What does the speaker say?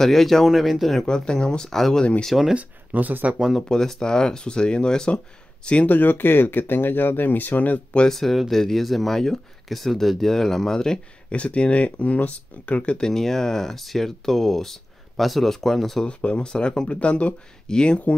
Estaría ya un evento en el cual tengamos algo de misiones. No sé hasta cuándo puede estar sucediendo eso. Siento yo que el que tenga ya de misiones puede ser el de 10 de mayo, que es el del Día de la Madre. Ese tiene unos, creo que tenía ciertos pasos los cuales nosotros podemos estar completando. Y en junio